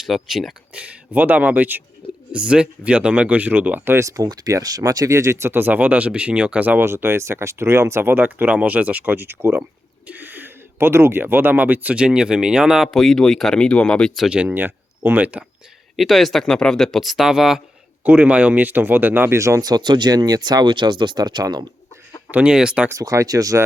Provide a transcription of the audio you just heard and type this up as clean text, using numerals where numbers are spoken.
Odcinek. Woda ma być z wiadomego źródła. To jest punkt pierwszy. Macie wiedzieć, co to za woda, żeby się nie okazało, że to jest jakaś trująca woda, która może zaszkodzić kurom. Po drugie, woda ma być codziennie wymieniana, poidło i karmidło ma być codziennie umyte. I to jest tak naprawdę podstawa. Kury mają mieć tą wodę na bieżąco, codziennie, cały czas dostarczaną. To nie jest tak, słuchajcie, że